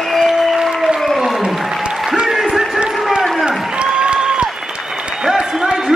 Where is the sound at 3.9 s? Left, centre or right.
Right.